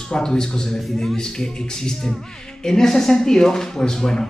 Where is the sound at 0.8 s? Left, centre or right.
Centre.